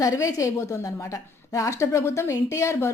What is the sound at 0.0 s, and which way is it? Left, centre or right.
A woman's voice, left.